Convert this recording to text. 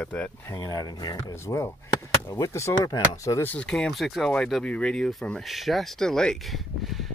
Got that hanging out in here as well with the solar panel. So this is KM6LYW radio from Shasta Lake.